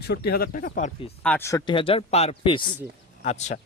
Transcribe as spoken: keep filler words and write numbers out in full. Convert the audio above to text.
আটষট্টি হাজার টাকা পার পিস। আটষট্টি হাজার পার পিস। জি। আচ্ছা।